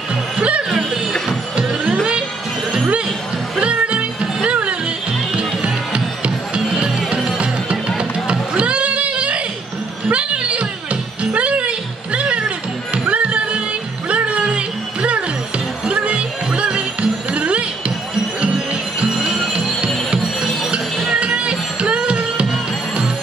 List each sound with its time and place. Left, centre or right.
0.4 s music: right
0.7 s music: centre
3.6 s music: right
21.2 s music: right